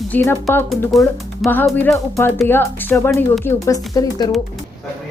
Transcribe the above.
ಜೀನಪ್ಪ ಕುಂದಗೋಳ್, ಮಹಾವೀರ ಉಪಾಧ್ಯಾಯ, ಶ್ರವಣಯೋಗಿ ಉಪಸ್ಥಿತರಿದ್ದರು.